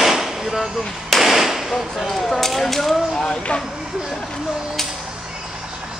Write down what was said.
Tira doon. Sayang! Sayang.